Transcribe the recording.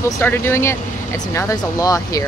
People started doing it, and so now there's a law here.